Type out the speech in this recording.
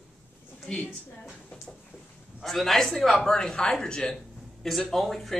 Heat. So the nice thing about burning hydrogen is it only creates